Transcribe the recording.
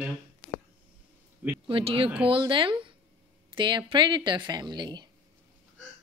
What do you call them? They are predator family.